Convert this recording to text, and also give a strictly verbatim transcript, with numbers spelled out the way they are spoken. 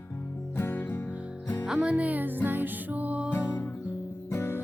А мене знайшов.